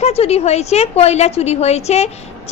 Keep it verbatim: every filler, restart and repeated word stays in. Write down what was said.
চুরি হয়েছে, কয়লা চুরি হয়েছে।